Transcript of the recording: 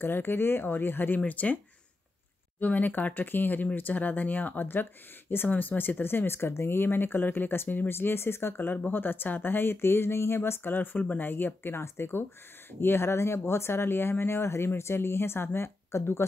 Colour के लिए। और ये हरी मिर्चें जो मैंने काट रखी हैं, हरी मिर्च, हरा धनिया, अदरक, ये सब हम इसमें अच्छी तरह से मिक्स कर देंगे। ये मैंने कलर के लिए कश्मीरी मिर्च ली है, इससे इसका कलर बहुत अच्छा आता है। ये तेज़ नहीं है, बस कलरफुल बनाएगी आपके नाश्ते को। ये हरा धनिया बहुत सारा लिया है मैंने और हरी मिर्चें ली हैं, साथ में कद्दू का।